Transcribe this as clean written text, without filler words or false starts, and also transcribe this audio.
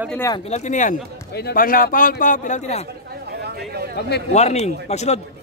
Penalty na yan, penalty na yan. Pag na-foul pa, penalty na. Warning, pagsunod.